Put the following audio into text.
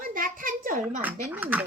나 탄 지 얼마 안 됐는데.